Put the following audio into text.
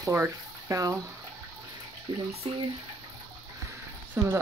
Floric fell. You can see some of the